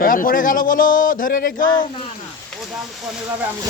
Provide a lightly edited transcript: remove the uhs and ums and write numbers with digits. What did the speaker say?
পড়ে গেল বলো, ধরে রেখো।